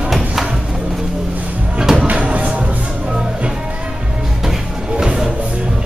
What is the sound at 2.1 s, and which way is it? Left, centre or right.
Music, right.